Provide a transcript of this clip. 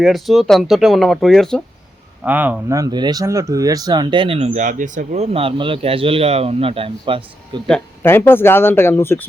Years తనతోటే ఉన్నావా? 2 years? ఉన్నాను రిలేషన్లో 2 ఇయర్స్. అంటే నేను జాబ్ చేసేటప్పుడు నార్మల్గా క్యాజువల్గా ఉన్న time pass. Time pass కాదంట కదా, నువ్వు 6.